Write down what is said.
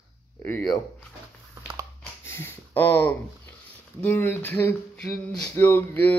There you go. The retention's still good.